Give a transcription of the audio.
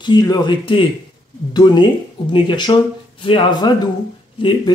Qui leur était donné au Bnei Gershon, Ve'avadu les.